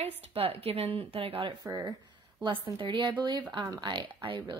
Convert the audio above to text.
But given that I got it for less than 30, I believe, I really